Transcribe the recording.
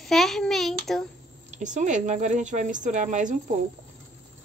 Fermento. Isso mesmo, agora a gente vai misturar mais um pouco.